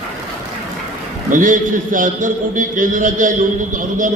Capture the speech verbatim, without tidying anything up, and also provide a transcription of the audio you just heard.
म्हणजे एकशे शहात्तर कोटी केंद्राच्या योजनेचं अनुदान.